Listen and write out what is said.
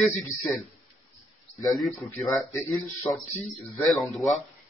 Du sel. Il la lui procura et il sortit vers l'endroit.